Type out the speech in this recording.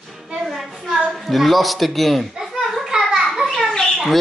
No, let's not look at that. You lost again. Let's not look at that. Let's not look at that.